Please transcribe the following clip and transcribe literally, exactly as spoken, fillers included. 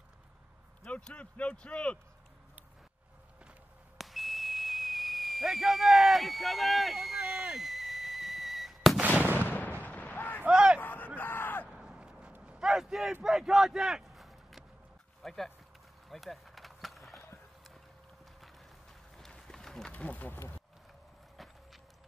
No troops, no troops. Incoming! Incoming! Incoming! All right. First team, break contact! Like that. Like that. Come on, come on, come on.